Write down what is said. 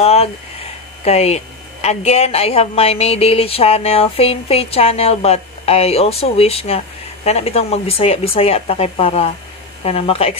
Kay again, I have my May Daily channel, Fame Faye channel, but I also wish nga kana bitong magbisaya-bisaya ta kay para kanang maka.